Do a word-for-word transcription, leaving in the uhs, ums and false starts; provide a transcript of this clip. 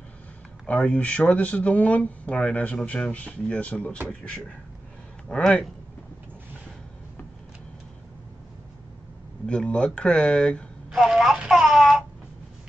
Are you sure this is the one? All right, National Champs. Yes, it looks like you're sure. All right. Good luck, Craig. Good luck, Craig.